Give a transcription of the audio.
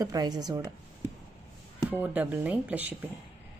ப்ரைஸஸோட 499 plus shipping.